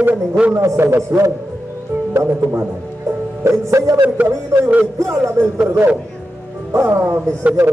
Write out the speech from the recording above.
Haya ninguna salvación. Dame tu mano. Enséñame el camino y regálame el perdón. Ah, mi Señor.